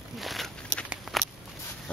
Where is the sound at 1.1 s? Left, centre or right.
Centre.